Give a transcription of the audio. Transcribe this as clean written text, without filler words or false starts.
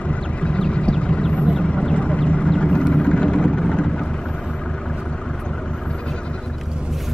(no speech)